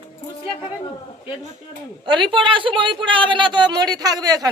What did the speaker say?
Report আসু, মড়ি পোড়া হবে না তো মড়ি থাকবে এখানে।